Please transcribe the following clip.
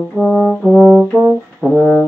(no speech)